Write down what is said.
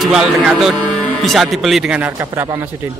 Jual dengan atau bisa dibeli dengan harga berapa Mas Udin?